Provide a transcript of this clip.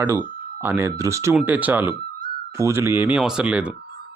అనే దృష్టి ఉంటే చాలు, పూజలు ఏమీ అవసరం లేదు.